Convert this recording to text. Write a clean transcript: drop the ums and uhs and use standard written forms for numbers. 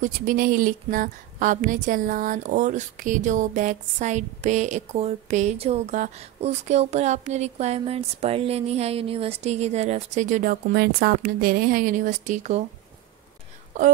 कुछ भी नहीं लिखना। आपने चालान और उसके जो बैक साइड पे एक और पेज होगा उसके ऊपर आपने रिक्वायरमेंट्स पढ़ लेनी है यूनिवर्सिटी की तरफ से, जो डॉक्यूमेंट्स आपने देने हैं यूनिवर्सिटी को। और।